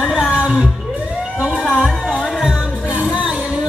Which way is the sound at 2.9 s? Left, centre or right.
Right.